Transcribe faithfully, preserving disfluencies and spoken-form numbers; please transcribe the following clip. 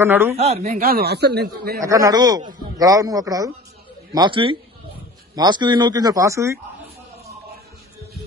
నడు. సార్ నేను కాదు అసలు నేను నేను- అక్కడ నడువు, రావు నువ్వు అక్కడ ఆగు. మాస్క్ తీ. మాస్క్ తీ నువ్వు కింద మాస్క్ తీ.